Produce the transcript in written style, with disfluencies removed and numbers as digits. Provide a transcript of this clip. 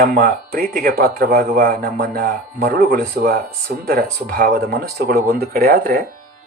ನಮ್ಮ ಪ್ರೀತಿಗೆ ಪಾತ್ರವಾಗುವ, ನಮ್ಮನ್ನ ಮರುಳುಗೊಳಿಸುವ ಸುಂದರ ಸ್ವಭಾವದ ಮನಸ್ಸುಗಳು ಒಂದು ಕಡೆ ಆದರೆ,